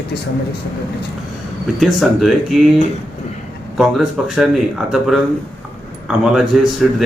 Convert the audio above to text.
ती सामाजिक संघटनेची. मी तेच सांगतोय की काँग्रेस पक्षाने आतापर्यंत आम्हाला जे सीट.